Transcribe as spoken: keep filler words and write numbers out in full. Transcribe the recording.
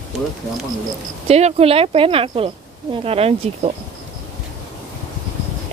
Kul gampang golek. Jadi golek penak kul. Karo jiko.